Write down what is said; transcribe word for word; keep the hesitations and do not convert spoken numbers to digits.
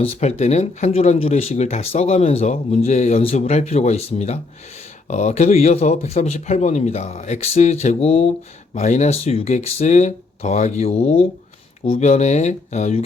연습할 때는 한 줄 한 줄의 식을 다 써가면서 문제 연습을 할 필요가 있습니다. 어, 계속 이어서 백삼십팔 번입니다. x제곱 마이너스 육 엑스 더하기 오, 우변에 육.